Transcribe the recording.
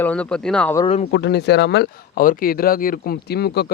வந்து பார்த்தீங்கன்னா அவருடன் கூட்டணி சேராமல் அவருக்கு எதிராக இருக்கும் திமுக.